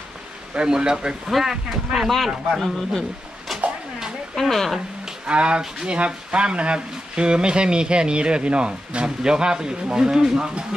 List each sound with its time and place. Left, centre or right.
0.6 s speech: centre
2.0 s a man's voice: centre
5.2 s speech: right